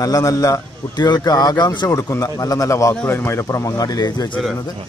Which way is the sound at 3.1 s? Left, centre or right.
Left.